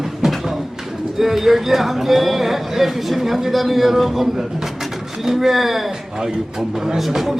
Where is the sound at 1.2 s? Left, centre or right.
Centre.